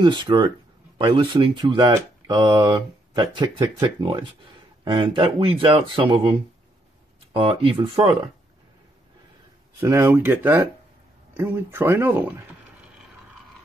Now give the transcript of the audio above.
The skirt by listening to that tick, tick, tick noise. And that weeds out some of them even further. So now we get that, and we try another one.